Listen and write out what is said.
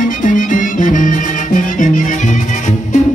(no speech)